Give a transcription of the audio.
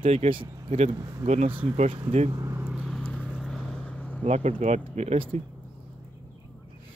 تہِ ہیٚکہِ اَسہِ کٔرِتھ گۄڈٕنیتھ سٕنٛدۍ پٲٹھۍ دِگۍ۔ لۄکٕٹ گاڈ تہِ گٔے ٲستھٕے۔